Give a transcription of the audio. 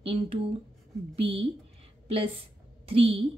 into b plus 3.